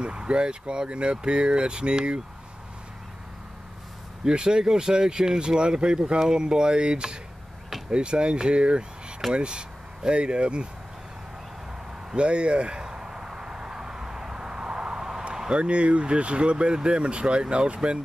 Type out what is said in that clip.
Grass clogging up here, that's new. Your sickle sections, a lot of people call them blades. These things here, 28 of them. They are new, just a little bit of demonstrating. I'll spend